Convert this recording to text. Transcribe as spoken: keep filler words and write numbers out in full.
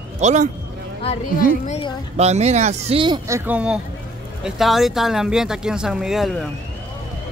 Hola. Arriba, uh-huh. En medio. Va, miren, así es como está ahorita el ambiente aquí en San Miguel, vean.